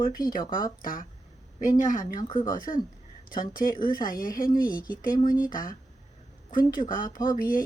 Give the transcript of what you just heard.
볼 필요가 없다. 왜냐하면 그것은 전체 의사의 행위이기 때문이다. 군주가 법 위에